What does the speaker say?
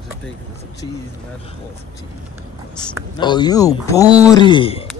Just thinking some cheese, and I just want some cheese. Oh, you booty.